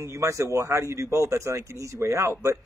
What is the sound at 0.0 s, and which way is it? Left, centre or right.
A man's voice, right.